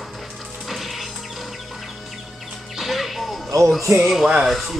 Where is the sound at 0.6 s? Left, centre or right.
Centre.